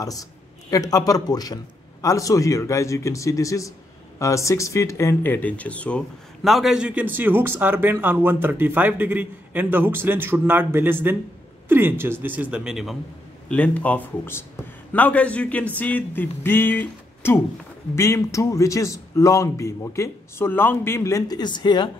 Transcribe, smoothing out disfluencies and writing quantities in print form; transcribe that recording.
At upper portion. Also here guys, you can see this is 6 feet and 8 inches. So now guys, you can see hooks are bent on 135 degree and the hooks length should not be less than 3 inches. This is the minimum length of hooks. Now guys, you can see the B2, beam 2, which is long beam. Okay, so long beam length is here.